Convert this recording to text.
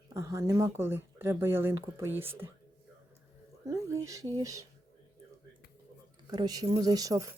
Ага, нема коли. Треба ялинку поїсти. Ну, їж, їж. Коротше, йому зайшов.